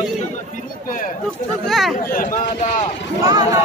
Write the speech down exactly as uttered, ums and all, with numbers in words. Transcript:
Tuk tuk. Mala.